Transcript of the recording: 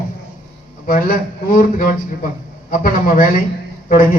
அப்ப எல்லாம் கூர்ந்து கவனிச்சுட்டு இருப்பாங்க. அப்ப நம்ம வேலை தொடங்கி.